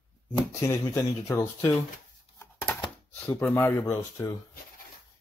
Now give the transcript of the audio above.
Teenage Mutant Ninja Turtles 2, Super Mario Bros. 2.